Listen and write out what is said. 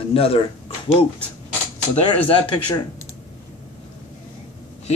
Another quote. So there is that picture.